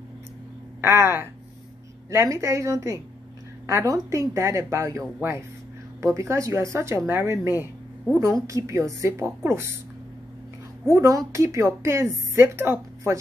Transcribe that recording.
Ah, let me tell you something. I don't think that about your wife, but because you are such a married man who don't keep your zipper close, who don't keep your pants zipped up for.